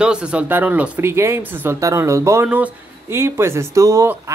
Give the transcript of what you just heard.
Se soltaron los free games, se soltaron los bonus y pues estuvo